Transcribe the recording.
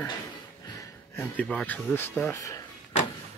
Empty box of this stuff.